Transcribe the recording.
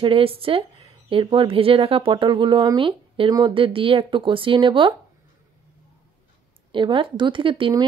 ছেড়ে এসছে। এরপর ভেজে রাখা পটলগুলো আমি এর মধ্যে দিয়ে একটু কষিয়ে নেব। এবার 2 থেকে 3 মিনিট।